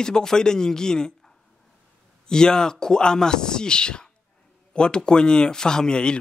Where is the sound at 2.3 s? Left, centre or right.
Centre.